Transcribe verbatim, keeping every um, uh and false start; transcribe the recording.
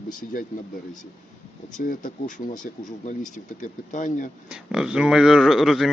Сидять на березі. Оце також у нас, як у журналістів, таке питання. Ну, ми розуміємо.